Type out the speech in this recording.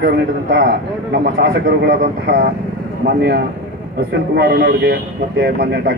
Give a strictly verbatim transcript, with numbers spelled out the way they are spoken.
ನೀಡಿದಂತಹ ನಮ್ಮ ಶಾಸಕರುಗಳಾದಂತಹ ಮಾನ್ಯ ಅಶ್ವಿನ್ ಕುಮಾರ್ ಅವರಿಗೆ ಮತ್ತು ಮಾನ್ಯ ಡಾಕ್ಟರ್.